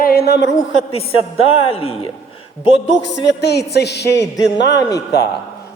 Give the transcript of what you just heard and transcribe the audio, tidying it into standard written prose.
Нам рухатися далі. Бо Дух Святий – це ще й динаміка.